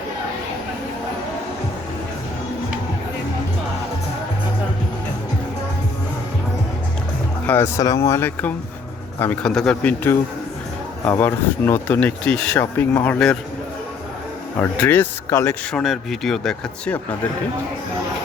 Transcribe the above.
হ্যাঁ, আসসালামু আলাইকুম। আমি খন্দকার পিন্টু, আবার নতুন একটি শপিং মলের ড্রেস কালেকশনের ভিডিও দেখাচ্ছি আপনাদেরকে।